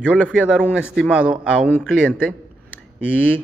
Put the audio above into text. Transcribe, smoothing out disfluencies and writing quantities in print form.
Yo le fui a dar un estimado a un cliente y